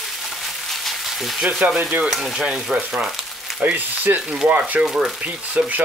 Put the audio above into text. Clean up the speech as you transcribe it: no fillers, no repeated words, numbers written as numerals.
It's just how they do it in the Chinese restaurant. I used to sit and watch over at Pete's Sub Shop.